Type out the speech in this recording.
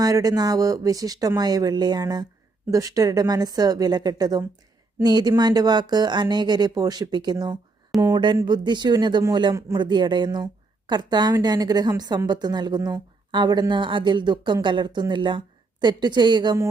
മാരുടെ നാവ് വിശിഷ്ടമായ വെള്ളിയാണ്, ദുഷ്ടരുടെ മനസ്സ് വിലകെട്ടതും. നീതിമാന്റെ വാക്ക് അനേകരെ പോഷിപ്പിക്കുന്നു. മൂഢൻ ബുദ്ധിശൂന്യത മൂലം മൃതിയടയുന്നു. കർത്താവിന്റെ അനുഗ്രഹം സമ്പത്ത് നൽകുന്നു, അവിടുന്ന് അതിൽ ദുഃഖം കലർത്തുന്നില്ല. തെറ്റു ചെയ്യുക.